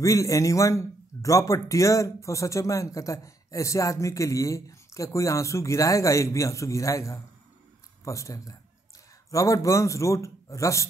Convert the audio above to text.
Will anyone drop a tear for such a man? कहता है ऐसे आदमी के लिए क्या कोई आंसू गिराएगा, एक भी आंसू गिराएगा? First stanza. Robert Burns wrote Rust.